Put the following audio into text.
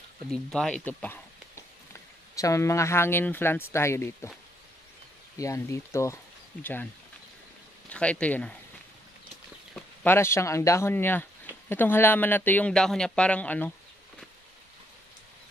O, diba? Ito pa. Tsaka mga hangin plants tayo dito. Yan, dito, dyan. Tsaka ito yun. Oh. Para siyang ang dahon niya. Itong halaman na to, yung dahon niya parang ano,